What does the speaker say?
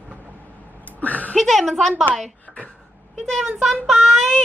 พี่เจมันสั้นไป พี่เจมันสั้นไป